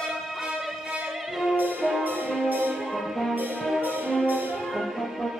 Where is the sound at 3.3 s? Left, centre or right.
Right.